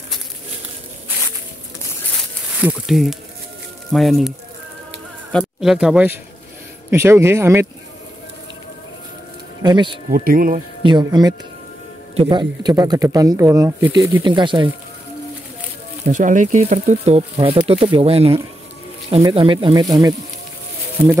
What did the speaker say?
Yo gede. Lumayan nih. Tapi lihat gak wis. Wis ya nggih, amit. Ayo, Mis. Gede ngono, Mas. Iya, amit. Coba coba ke depan rono, titik ditengkas ae. Ya soalnya iki tertutup, kalau tertutup ya enak. Amit amit amit amit. Amit.